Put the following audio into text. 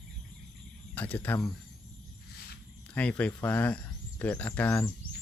อาจจะทำให้ไฟฟ้าเกิดอาการ